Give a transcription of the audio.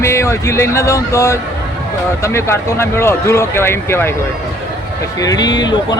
અહીંથી લઈને ન જાઓ ને તો તમે કારતોના મેળો અધૂરો કહેવાય એમ કહેવાય હોય. તો શેરડી લોકોના.